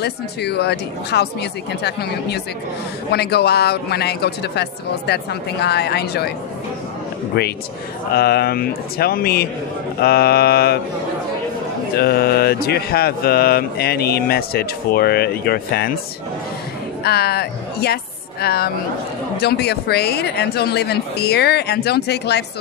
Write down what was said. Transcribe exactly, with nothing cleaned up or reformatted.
Listen to uh, house music and techno music when I go out, when I go to the festivals. That's something I, I enjoy. Great. Um, tell me, uh, uh, do you have um, any message for your fans? Uh, yes. Um, don't be afraid and don't live in fear and don't take life so.